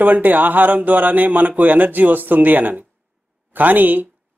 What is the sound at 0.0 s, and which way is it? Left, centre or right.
Speech, right.